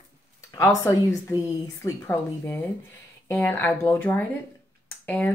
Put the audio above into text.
Also used the Sleekpro leave-in, and I blow dried it and